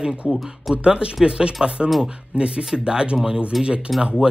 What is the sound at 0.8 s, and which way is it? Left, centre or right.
Speech, right.